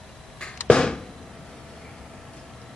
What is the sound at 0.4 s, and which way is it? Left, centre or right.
Arrow, left.